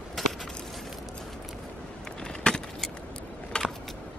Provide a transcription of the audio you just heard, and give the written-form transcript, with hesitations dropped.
(no speech)